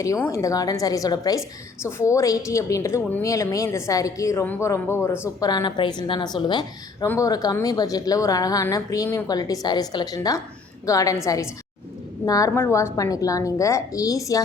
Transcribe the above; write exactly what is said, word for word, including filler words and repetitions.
தெரியும் இந்த garden சாரீஸோட price. So four eighty அப்படின்றது உண்மையிலுமே இந்த சாரீக்கு ரொம்ப ரொம்ப ஒரு சூப்பரான ப்ரைஸ்ன்னு தான் நான் சொல்லுவேன். ரொம்ப ஒரு கம்மி பட்ஜெட்டில் ஒரு அழகான premium quality saris collection தான் garden saris. Normal wash பண்ணிக்கலாம் நீங்கள் ஈஸியாக.